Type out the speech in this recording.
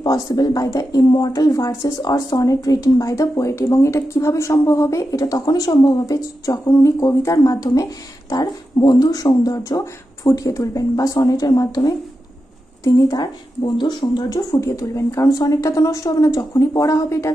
Possible by the immortal verses or sonnet written by the poet. এবং এটা কিভাবে সম্ভব হবে? এটা তখনই সম্ভব হবে যখন উনি কবিতার মাধ্যমে তার বন্ধুর সৌন্দর্য ফুটিয়ে তুলবেন বা সনেটের মাধ্যমে তিনি তার বন্ধুর সৌন্দর্য ফুটিয়ে তুলবেন। কারণ সনেটটা তো নষ্ট হবে না, যখনই পড়া হবে এটা।